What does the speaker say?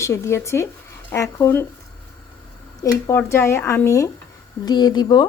দিয়েছি। এখন এই পর্যায়ে আমি দিয়ে দিব।